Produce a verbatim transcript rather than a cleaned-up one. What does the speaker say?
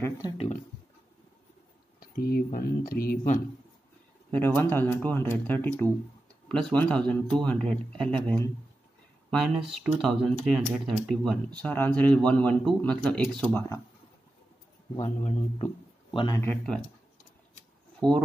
Thirty one, three one three one. फिर one thousand two hundred thirty two plus one thousand two hundred eleven minus two thousand three hundred thirty one. So our answer is one one two, मतलब एक सौ बारह, one one two, one hundred twelve. Four.